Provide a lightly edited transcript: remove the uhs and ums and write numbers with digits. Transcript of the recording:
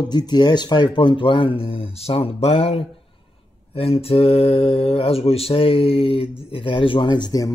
DTS 5.1 soundbar, and as we say, there is one HDMI.